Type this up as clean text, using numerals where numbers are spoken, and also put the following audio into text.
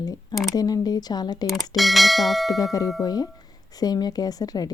అంతేనండి, చాలా టేస్టీగా సాఫ్ట్గా కరిగిపోయే సేమియా కేసరి రెడీ.